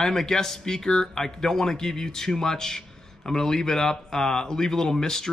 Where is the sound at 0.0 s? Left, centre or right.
Centre.